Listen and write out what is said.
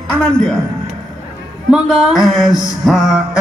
Ananda. Monggo. SH.